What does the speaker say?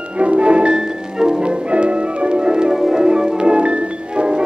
(no speech)